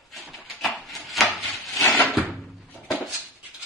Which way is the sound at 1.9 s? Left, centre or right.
Left.